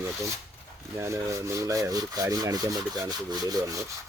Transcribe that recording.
അപ്പം ഞാൻ നിങ്ങളെ ഒരു കാര്യം കാണിക്കാൻ വേണ്ടിയിട്ടാണ് ഇപ്പോൾ വീഡിയോയിൽ വന്നത്.